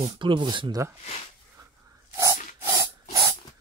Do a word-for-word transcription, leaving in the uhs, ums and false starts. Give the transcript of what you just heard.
뿌려보겠습니다.